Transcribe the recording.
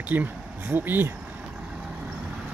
Takim WI.